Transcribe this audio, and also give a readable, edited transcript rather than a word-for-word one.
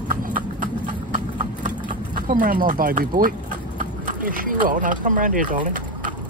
Come round, my baby boy. Yes, you are. Now, come round here, darling.